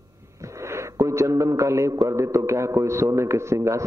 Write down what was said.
कोई चंदन का लेप कर दे तो क्या, कोई सोने के सिंहासन।